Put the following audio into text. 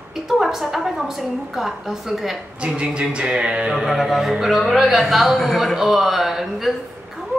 Itu website apa yang kamu sering buka? Langsung kayak Jeng jeng jeng jeng. Pura-pura nggak tahu. Pura-pura gak tahu, move on. Terus kamu